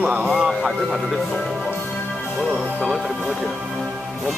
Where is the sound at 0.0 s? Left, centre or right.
Centre.